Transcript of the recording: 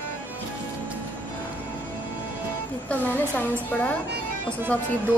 जितना मैंने साइंस पढ़ा उस हिसाब से दो।